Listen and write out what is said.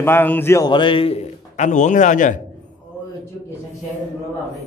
Mang rượu vào đây ăn uống thế nào nhỉ? Ôi, trước kia sạch sẽ nó vào đây.